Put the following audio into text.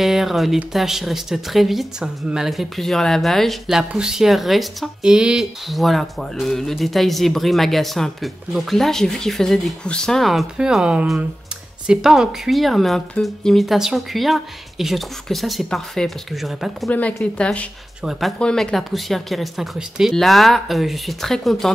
Les taches restent très vite, malgré plusieurs lavages. La poussière reste et voilà quoi, le détail zébré m'agaçait un peu. Donc là, j'ai vu qu'il faisait des coussins un peu en... C'est pas en cuir, mais un peu imitation cuir. Et je trouve que ça, c'est parfait parce que j'aurais pas de problème avec les taches, j'aurais pas de problème avec la poussière qui reste incrustée. Là, je suis très contente.